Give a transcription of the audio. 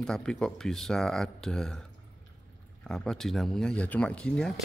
Tapi kok bisa ada apa dinamonya ya cuma gini aja.